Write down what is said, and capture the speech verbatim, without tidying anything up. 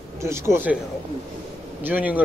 女子高生やろ、じゅうにんぐらい。